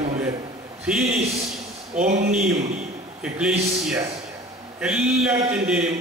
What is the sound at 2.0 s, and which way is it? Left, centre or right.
Speech, right.